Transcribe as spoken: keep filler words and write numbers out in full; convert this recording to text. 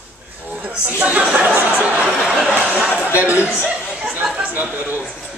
Veterans. It's not, it's not that old.